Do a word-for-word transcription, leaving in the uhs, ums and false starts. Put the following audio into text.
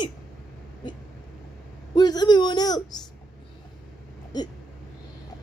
Where's everyone else?